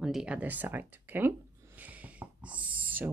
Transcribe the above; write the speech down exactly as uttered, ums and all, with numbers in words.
on the other side. Okay, so.